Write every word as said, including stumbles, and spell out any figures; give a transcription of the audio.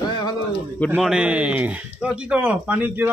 Good morning. তো কি ক'ব পানী?